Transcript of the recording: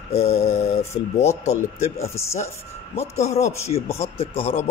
في البوطه اللي بتبقى في السقف ما تكهربش، يبقى خط الكهرباء.